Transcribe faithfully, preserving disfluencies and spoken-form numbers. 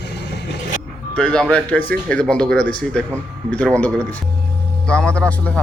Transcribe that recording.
তো এই যে আমরা একটা এসি, এই যে বন্ধ করে দিছি, দেখুন ভিতরে বন্ধ করে দিছি। তো আমাদের আসলে।